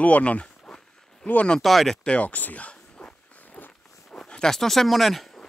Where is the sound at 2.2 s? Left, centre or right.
Left.